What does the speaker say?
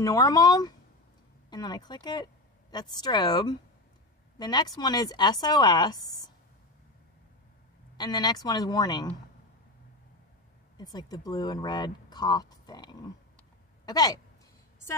Normal, and then I click it, that's strobe. The next one is SOS, and the next one is warning. It's like the blue and red cop thing. Okay, so.